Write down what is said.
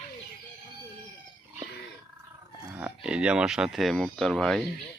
এই যে আমার সাথে মুক্তার ভাই।